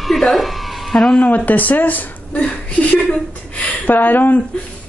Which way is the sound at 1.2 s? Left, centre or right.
Left.